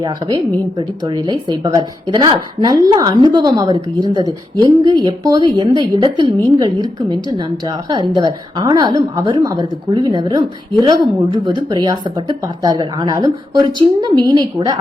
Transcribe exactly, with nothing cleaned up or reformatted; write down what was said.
ஆகவே மீன்பிடி தொழிலை செய்பவர். இதனால் நல்ல அனுபவம் அவருக்கு இருந்தது. எங்கு, எப்போது, எந்த இடத்தில் மீன்கள் இருக்கும் என்று நன்றாக அறிந்தவர். ஆனாலும் அவரும் அவரது குழுவினரும் இரவு முழுவதும் பிரயாசப்பட்டு பார்த்தார்கள். ஆனாலும் ஒரு சின்ன மீனை கூட.